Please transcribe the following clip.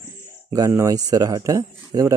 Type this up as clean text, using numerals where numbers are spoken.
ගන්නවා ඉස්සරහට. එතකොට.